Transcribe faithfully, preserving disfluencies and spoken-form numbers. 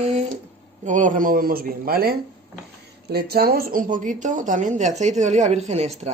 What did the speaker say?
Luego lo removemos bien, ¿vale? Le echamos un poquito también de aceite de oliva virgen extra.